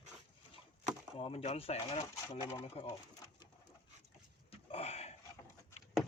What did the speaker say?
อ๋อ มันย้อนแสงอะนะมันเลยมองไม่ค่อยออก